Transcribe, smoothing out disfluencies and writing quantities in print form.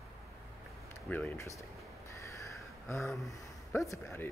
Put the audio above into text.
Really interesting. That's about it.